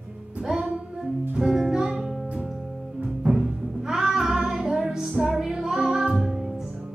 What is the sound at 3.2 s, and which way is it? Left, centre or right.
Music, centre.